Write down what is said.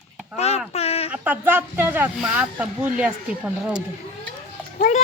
हा, आता जात त्या जात मग आता बोलली असती पण राहू दे.